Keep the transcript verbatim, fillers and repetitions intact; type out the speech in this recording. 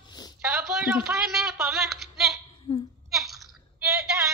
Sao bôi trong phải mẹ bỏ mà nè. Nè.